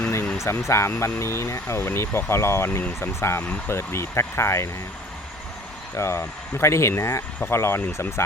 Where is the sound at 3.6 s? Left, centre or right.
Left.